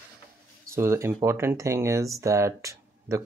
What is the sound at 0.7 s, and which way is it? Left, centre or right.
Speech, centre.